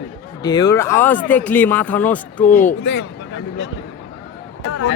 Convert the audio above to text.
ঢেউর আওয়াজ দেখলি মাথা নষ্ট।